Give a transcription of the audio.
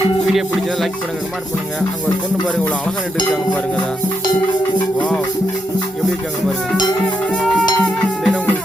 Video பிடிச்சதா like பண்ணுங்கள், comment பண்ணுங்கள். அங்கே ஒரு பொண்ணு பாருங்கள், இவ்வளோ அழகாக நின்று இருக்காங்க பாருங்க. அதான் வாவ், எப்படி இருக்காங்க பாருங்கள். இந்த இடம் உங்களுக்கு.